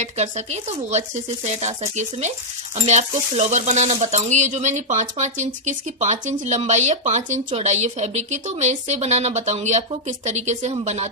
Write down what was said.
कर सके तो वो अच्छे से सेट आ सके इसमें। अब मैं आपको फ्लावर बनाना बताऊंगी। ये जो मैंने 5-5 इंच की, इसकी 5 इंच लंबाई है, 5 इंच चौड़ाई है फैब्रिक की, तो मैं इससे बनाना बताऊंगी आपको किस तरीके से हम बनाते।